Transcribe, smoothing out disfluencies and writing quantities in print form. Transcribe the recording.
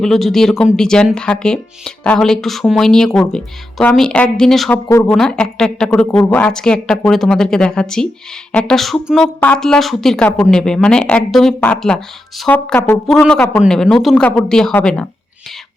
এগুলো যদি এরকম ডিজাইন থাকে তাহলে একটু সময় নিয়ে করবে। তো আমি একদিনে সব করব না, একটা একটা করে করব। আজকে একটা করে তোমাদেরকে দেখাচ্ছি। একটা শুকনো পাতলা সুতির কাপড় নেবে, মানে একদমই পাতলা সফট কাপড়, পুরনো কাপড় নেবে, নতুন কাপড় দিয়ে হবে না।